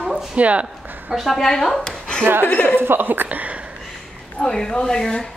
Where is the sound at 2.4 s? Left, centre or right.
Left.